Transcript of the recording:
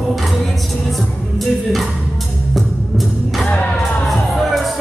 Chance for living.